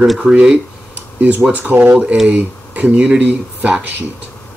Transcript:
Going to create is what's called a community fact sheet.